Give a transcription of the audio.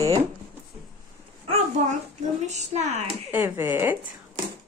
Aa, bantlamışlar. Evet.